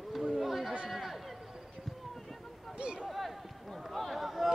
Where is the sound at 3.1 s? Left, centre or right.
Centre.